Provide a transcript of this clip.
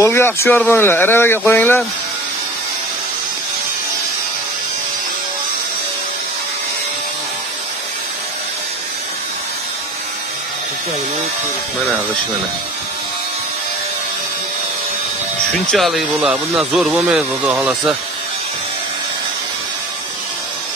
Qo'lga hushyor bo'linglar, aravaga qo'yinglar. Mana g'isht mana. Shunchalik bo'ladi, bundan zo'r bo'lmaydi, xudo xolasa.